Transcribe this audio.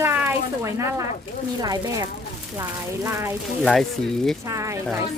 ลายสวยน่ารัก มีหลายแบบหลายลายที่ หลายสี ใช่หลาย